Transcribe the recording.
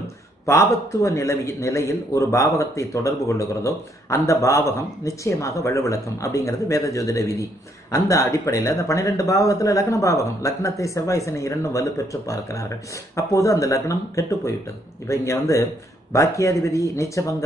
பாபத்துவ நிலையில் ஒரு பாவகத்தை தொடர்பு கொள்ளுகிறதோ அந்த பாவகம் நிச்சயமாக வலுவிழக்கும் அப்படிங்கிறது வேத ஜோதிட விதி. அந்த அடிப்படையில் அந்த 12 பாவகத்தில் லக்ன பாவகம், லக்னத்தை செவ்வாய் சனி இரண்டும் வலுப்பெற்று பார்க்கிறார்கள். அப்போது அந்த லக்னம் கெட்டு போய்விட்டது. இப்போ இங்க வந்து பாக்கியாதிபதி நீச்சபங்க